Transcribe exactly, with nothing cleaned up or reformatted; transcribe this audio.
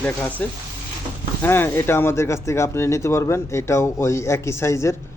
লেখা আছে। হ্যাঁ, এটা আমাদের কাছ থেকে আপনি নিতে পারবেন। এটাও ওই একই সাইজের।